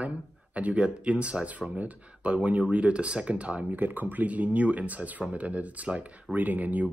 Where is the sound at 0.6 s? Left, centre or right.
Right.